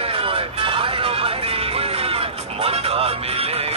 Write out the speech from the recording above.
मौका मिलेगा।